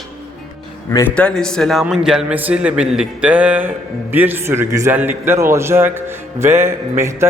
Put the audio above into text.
Mehdi Aleyhisselam'ın gelmesiyle birlikte bir sürü güzellikler olacak ve Mehdi